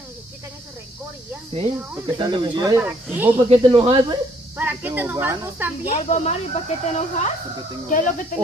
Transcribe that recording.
Se quitan ese rencor y ya. Sí, porque están huyendo. ¿Y vos por qué te enojas, pues? ¿Para qué te enojas vos también? Igual vos, Mari, ¿por qué te enojas? Porque tengo ¿Qué es lo que te